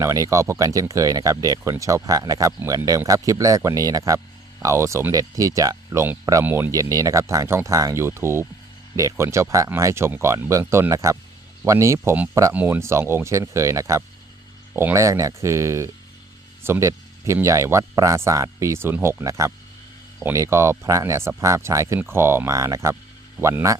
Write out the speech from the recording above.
วันนี้ก็พบกันเช่นเคยนะครับ เดชคนเช่าพระนะครับ เหมือนเดิมครับคลิปแรกวันนี้นะครับ เอาสมเด็จที่จะลงประมูลเย็นนี้นะครับ ทางช่องทาง YouTube เดชคนเช่าพระมาให้ชมก่อนเบื้องต้นนะครับ วันนี้ผมประมูล 2 องค์เช่นเคยนะครับ องค์แรกเนี่ยคือ สมเด็จพิมพ์ใหญ่วัดปราศาสตร์ปี 06 นะครับ องค์นี้ก็พระเนี่ยสภาพชายขึ้นคอมานะครับวันณะ